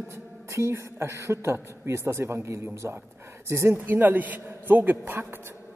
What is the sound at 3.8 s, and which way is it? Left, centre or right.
A man's voice, right.